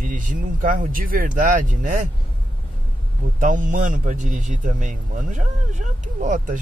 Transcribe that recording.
Dirigindo um carro de verdade, né? Botar um mano pra dirigir também. O mano já pilota.